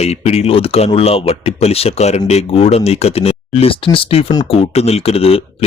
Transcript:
കൈപ്പിടിയിൽ ഒതുക്കാനുള്ള വട്ടിപ്പലിശക്കാരന്റെ ഗൂഢനീക്കത്തിന് Listin Stephen കൂട്ടുനിൽക്കരുത്.